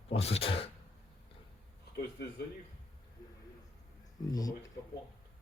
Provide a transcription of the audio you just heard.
Панута. Хтось десь заїхав? Когось капот.